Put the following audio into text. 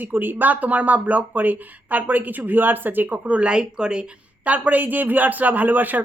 করি বা তোমার মা ব্লগ করে, তারপরে কিছু ভিউয়ার্স আছে কখনো লাইভ করে, তারপরে এই যে ভিউয়ার্সরা ভালোবাসার।